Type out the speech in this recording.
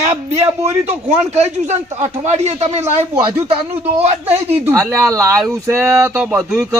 આ બે બોરી તો ખોણ ખાઈ ગયું છે ને અઠવાડિયે તમે લાઈ બોધ્યું તારનું દોવા જ નહીં દીધું. અલ્યા, લાયું છે તો બધું.